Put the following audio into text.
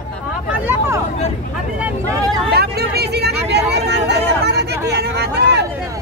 ආපල්ලකෝ. අපි දැන් විනාඩි WPC ලගේ බෙල්ලෙන් අල්ලන්න පනත තියෙනවද?